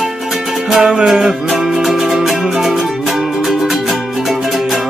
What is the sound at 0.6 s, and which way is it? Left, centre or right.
Music, centre.